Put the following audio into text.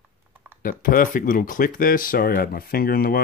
That perfect little click there. Sorry, I had my finger in the way.